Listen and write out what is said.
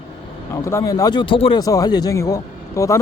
그 다음에 나주 토굴에서 할 예정이고 또 다른.